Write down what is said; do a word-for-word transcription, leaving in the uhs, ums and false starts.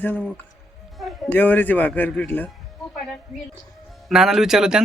चला मग ज्वारीची भाकर पिठलं. नानाला विचारलं.